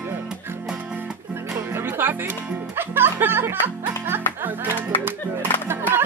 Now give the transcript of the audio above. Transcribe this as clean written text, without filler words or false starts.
Are we clapping? I can't believe that.